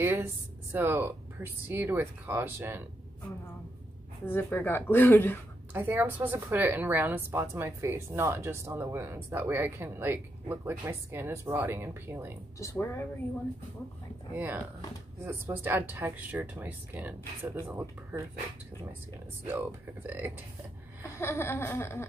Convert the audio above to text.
So proceed with caution. Oh no. The zipper got glued. I think I'm supposed to put it in random spots on my face, not just on the wounds. That way I can like look like my skin is rotting and peeling. Just wherever you want it to look like that. Yeah. Because it's supposed to add texture to my skin so it doesn't look perfect because my skin is so perfect.